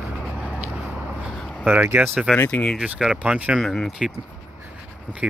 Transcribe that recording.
But I guess if anything, you just got to punch him and keep.